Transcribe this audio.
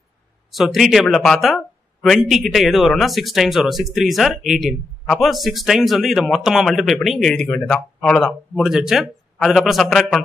So 3 டேபிள்ல பார்த்தா 20 கிட்ட எது வரும்னா 6 டைம்ஸ் வரும். 6 3 are 18. அப்போ 6 டைம்ஸ் வந்து இதை மொத்தமாக மல்டிப்ளை பண்ணி இங்கே எழுதிக்க வேண்டியதான். அவ்வளோதான், முடிஞ்சிருச்சு. அதுக்கப்புறம் சப்ட்ராக்ட்.